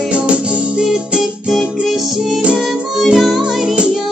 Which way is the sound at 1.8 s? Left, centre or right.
Centre.